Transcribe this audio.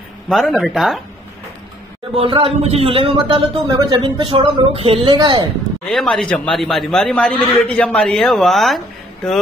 मारो ना बेटा। ये बोल रहा अभी मुझे झूले में मत डालो, तो मेरे को जमीन पे छोड़ो, मेरे को खेलने का है। ए मारी जंप, मारी मारी मारी मारी, मेरी बेटी जंप मारी है। 1 2।